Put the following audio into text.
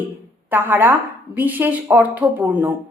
তাহারা বিশেষ অর্থপূর্ণ।